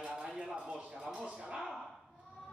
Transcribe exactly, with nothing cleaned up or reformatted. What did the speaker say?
La araña, la mosca, la mosca, la.